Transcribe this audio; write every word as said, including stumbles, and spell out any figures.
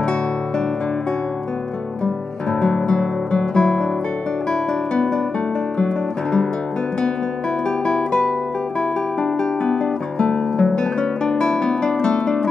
(no speech)